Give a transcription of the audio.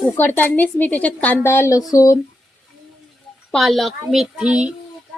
उकडतानाच मी त्याच्यात कांदा, लसूण, पालक, मेथी.